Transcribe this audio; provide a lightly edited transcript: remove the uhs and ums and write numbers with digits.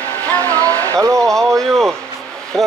Hello. Hello, how are you?